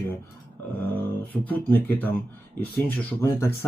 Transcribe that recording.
супутники там і все інше, щоб вони так само.